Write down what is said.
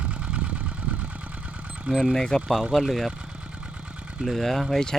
เงินในกระเป๋าก็เหลือไว้ใช้